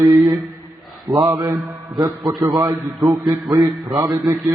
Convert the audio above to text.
Слави, де спочивають духи Твоїх праведників.